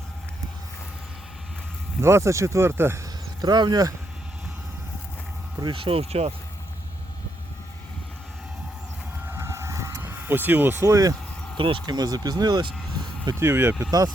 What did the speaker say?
24 травня. Прийшов час посіву сої. Трошки ми запізнились. Хотів я 15.